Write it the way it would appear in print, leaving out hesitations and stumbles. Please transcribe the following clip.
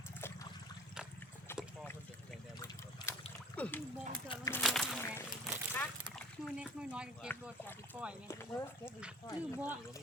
พ่อเพิ่นเป็นจั่งใดแน่บ่ บ่เจอแล้วน้อยๆ แม่ คือเน็กน้อยๆ ก็เก็บรถจะไปปล่อยไง เออ เก็บอีกปล่อย คือบ่